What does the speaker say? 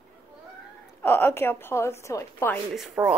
Oh, okay, I'll pause till I find this frog.